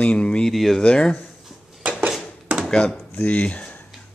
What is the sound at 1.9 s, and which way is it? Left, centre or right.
Dishes, right.